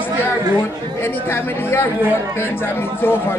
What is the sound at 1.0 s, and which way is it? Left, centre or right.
Speech, left.